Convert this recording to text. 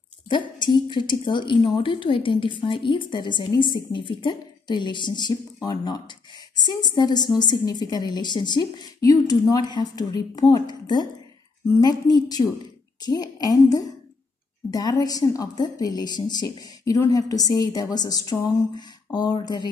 the T critical in order to identify if there is any significant relationship or not. Since there is no significant relationship, you do not have to report the magnitude, okay, and the direction of the relationship. You don't have to say there was a strong or there